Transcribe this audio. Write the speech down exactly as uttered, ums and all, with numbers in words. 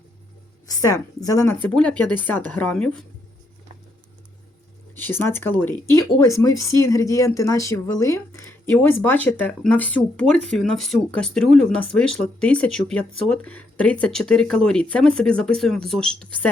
Все, зелена цибуля п'ятдесят грамів, шістнадцять калорій. І ось ми всі інгредієнти наші ввели. І ось, бачите, на всю порцію, на всю кастрюлю в нас вийшло тисяча п'ятсот тридцять чотири калорії. Це ми собі записуємо в зошит. Все.